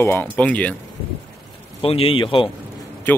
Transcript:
网绷紧，绷紧以后就。